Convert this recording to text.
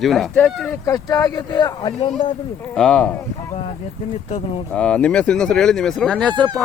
ಜೀವನ. ಕಷ್ಟ ಐತ್ರಿ, ಕಷ್ಟ ಆಗೈತಿ ಅಲ್ಲೊಂದಾದ್ರಿ. ಎತ್ತಿ ನಿಂತದ ನೋಡ್ರಿ. ನಿಮ್ಮ ಹೆಸರು ಇನ್ನೊಂದ್ಸರಿ ಹೇಳಿ, ನಿಮ್ಮ ಹೆಸರು? ನನ್ನ ಹೆಸರು.